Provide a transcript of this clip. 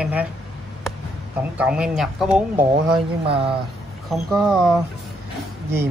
Em ha. Tổng cộng em nhập có 4 bộ thôi nhưng mà không có gì.